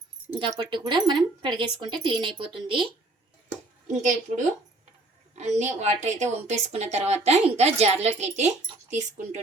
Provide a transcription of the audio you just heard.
ఇంకా పొట్టు కూడా మనం కడిగేసుకుంటే క్లీన్ అయిపోతుంది. ఇంకా ఇప్పుడు అన్నీ వాటర్ అయితే వంపేసుకున్న తర్వాత ఇంకా జార్లోకి అయితే తీసుకుంటున్నాను.